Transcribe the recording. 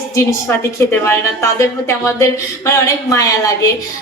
জিনিসপাতি খেতে পারে না, তাদের প্রতি আমাদের মানে অনেক মায়া লাগে।